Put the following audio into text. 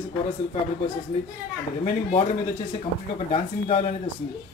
కోరా silk fabric వచ్చేసింది. And remaining border మీద వచ్చేసి కంప్లీట్ ఒక డాన్సింగ్ డాల్ అనేది వస్తుంది.